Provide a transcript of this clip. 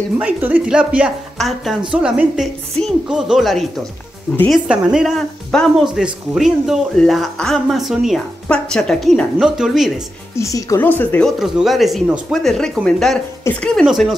El maito de tilapia a tan solamente 5 dolaritos. De esta manera vamos descubriendo la Amazonía. Paccha Taquina, no te olvides. Y si conoces de otros lugares y nos puedes recomendar, escríbenos en los